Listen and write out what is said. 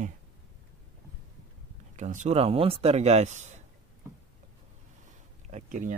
Ikan surah monster guys. Akhirnya.